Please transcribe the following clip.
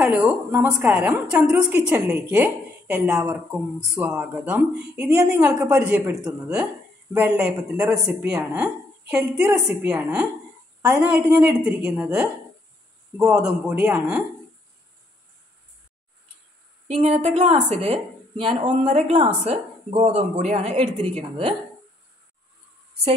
Hello, നമസ്കാരം. ചന്ദ്രൂസ് കിച്ചണിലേക്ക് എല്ലാവർക്കും സ്വാഗതം. ഇനി ഞാൻ നിങ്ങൾക്ക് പരിചയപ്പെടുത്തുന്നത് വെള്ളയപ്പത്തിന്റെ റെസിപ്പിയാണ്. ഹെൽത്തി റെസിപ്പിയാണ്. അതിനായിട്ട് ഞാൻ എടുത്തിരിക്കുന്നത് ഗോതമ്പ് പൊടിയാണ്. ഇങ്ങനത്തെ ഗ്ലാസ്സിൽ ഞാൻ 1.5 ഗ്ലാസ് ഗോതമ്പ് പൊടിയാണ് എടുത്തിരിക്കുന്നത്.